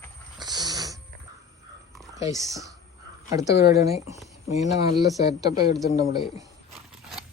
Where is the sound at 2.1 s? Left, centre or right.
Centre.